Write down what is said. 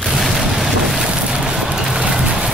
(no speech)